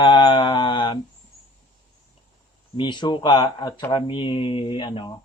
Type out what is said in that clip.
May suka at saka may ano.